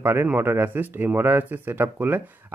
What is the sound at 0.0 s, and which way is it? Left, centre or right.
Speech, right.